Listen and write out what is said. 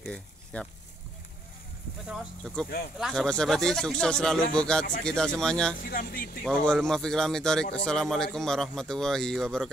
Oke, siap. Cukup. Sahabat-sahabat, sukses selalu buat kita semuanya. Wal muwaffiq. Assalamualaikum warahmatullahi wabarakatuh.